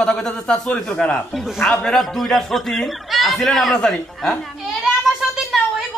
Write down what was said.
কথা কইতাছে তার চরিত্র খারাপ। আপনারা দুইটা সতীন আছিলেন আমরা জানি। হ্যাঁ, এটা আমার সতীন না, ওই।